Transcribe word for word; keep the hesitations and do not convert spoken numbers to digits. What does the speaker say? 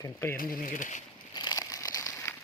เป็นเปลี่ยนอยู่นี่ก็ได้